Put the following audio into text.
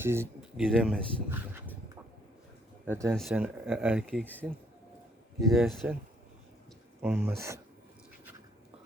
Siz giremezsiniz. Zaten sen erkeksin. Girersen olmaz.